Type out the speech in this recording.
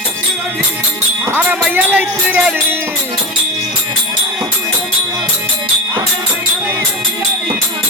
அறமையலை திரடி.